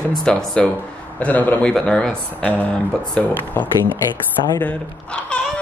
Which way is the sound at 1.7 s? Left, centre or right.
Centre.